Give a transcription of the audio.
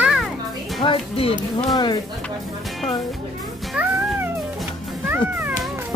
Heart din. Heart. Heart.